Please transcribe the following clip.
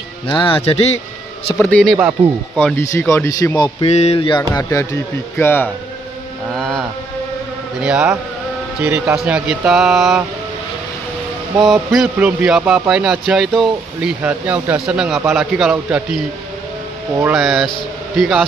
Nah, jadi seperti ini Pak Bu, kondisi-kondisi mobil yang ada di Biga. Nah, ini ya ciri khasnya kita, mobil belum diapa-apain aja itu lihatnya udah seneng, apalagi kalau udah dipoles, dikasih.